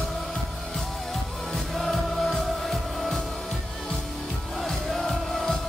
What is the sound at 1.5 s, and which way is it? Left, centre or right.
Music, centre.